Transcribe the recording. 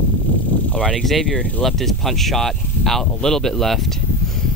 All right, Xavier left his punch shot out a little bit left.